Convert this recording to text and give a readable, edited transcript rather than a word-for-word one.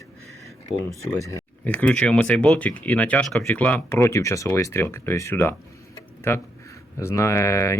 Повністю весь. Відкручуємо цей болтик, і натяжка втекла проти часової стрілки, тобто сюди. Так.